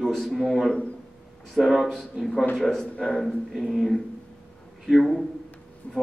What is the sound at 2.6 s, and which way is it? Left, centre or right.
Speech, centre.